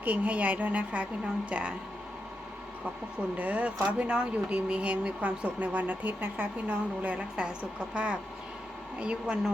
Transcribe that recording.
กิ่งให้ยายด้วยนะคะ พี่น้องจ๋า ขอบพระคุณเด้อขอให้พี่น้องอยู่ดีมีแฮงมีความสุขในวันอาทิตย์นะคะ พี่น้องดูแลรักษาสุขภาพ อายุวันโน